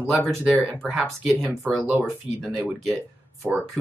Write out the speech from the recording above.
Leverage there and perhaps get him for a lower fee than they would get for